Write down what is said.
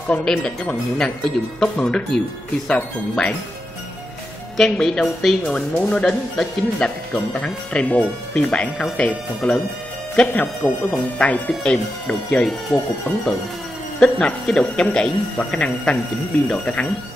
Còn đem lại cái phần hiệu năng sử dụng tốt hơn rất nhiều khi so với nguyên bản. Trang bị đầu tiên mà mình muốn nói đến đó chính là cái cụm tay thắng Brembo phiên bản tháo xe phần có lớn, kết hợp cùng với phần tay tiếp em, đồ chơi vô cùng ấn tượng, tích hợp chế độ chống gãy và khả năng tăng chỉnh biên độ tay thắng.